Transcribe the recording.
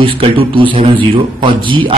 equal to 270 और GI